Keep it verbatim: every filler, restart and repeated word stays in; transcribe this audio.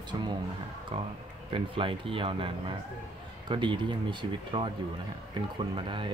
ชั่วโมงนะฮะ ก็เป็น flight ที่ยาวนานมาก ก็ดีที่ยังมีชีวิตรอดอยู่นะฮะ เป็นคนมาได้